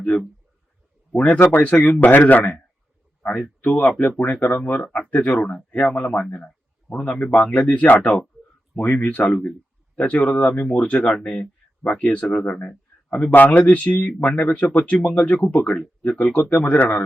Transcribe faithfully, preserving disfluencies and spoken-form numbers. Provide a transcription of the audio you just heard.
म्हणजे पुण्याचा पैसा घेऊन बाहेर जाणे आणि तो आपल्या पुणेकरांवर अत्याचार होणं हे आम्हाला मान्य नाही. म्हणून आम्ही बांगलादेशी हटाव मोहीम ही चालू केली. त्याच्या विरोधात आम्ही मोर्चे काढणे, बाकी हे सगळं करणे. आम्ही बांगलादेशी म्हणण्यापेक्षा पश्चिम बंगालचे खूप पकडले, जे कलकत्त्यामध्ये राहणारे.